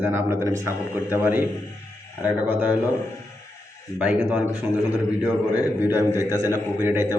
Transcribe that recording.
যেন আপনাদের আমি সাপোর্ট করতে পারি। আর একটা কথা হলো, ভাই কিন্তু অনেক সুন্দর সুন্দর ভিডিও করে, ভিডিও আমি দেখতেছি না, কপিরাইট আইতে।